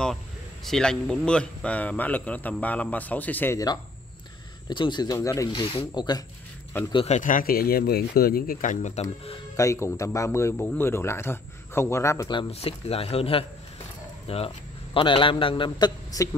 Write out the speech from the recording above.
Ngon. Xi lanh 40 và mã lực nó tầm 35 36 cc gì đó. Nói chung sử dụng gia đình thì cũng ok. Còn cưa khai thác thì anh em vừa cưa những cái cành mà tầm cây cũng tầm 30 40 đổ lại thôi, không có ráp được lam xích dài hơn ha. Đó. Con này lam đang 5 tấc xích.